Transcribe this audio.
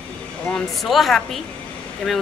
I am so happy कि मैं।